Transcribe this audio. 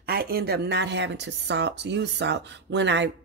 I end up not having to use salt when I